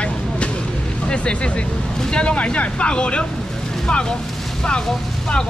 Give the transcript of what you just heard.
谢谢谢谢，阮这拢爱啥？150了，150，150，150。